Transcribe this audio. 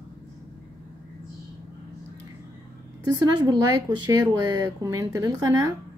متنسوناش بال like وال share و comment للقناة.